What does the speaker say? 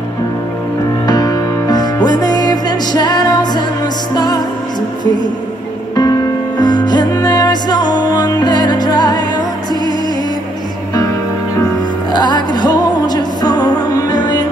When the evening shadows and the stars appear, and there is no one there to dry your tears, I could hold you for a million.